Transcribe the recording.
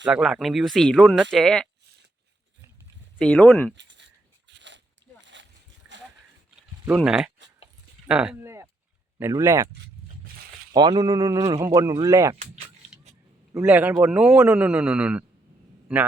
หลักๆในวิวสี่รุ่นนะเจ๊ สี่รุ่น รุ่นไหน อ่ะ รุ่นแรก ไหนรุ่นแรก อ๋อ นู่นนู่นนู่นนู่นข้างบนนู่นรุ่นแรก รุ่นแรกข้างบนนู่นนู่นนู่นนู่นนู่น